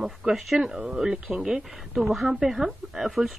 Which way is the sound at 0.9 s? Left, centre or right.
Centre.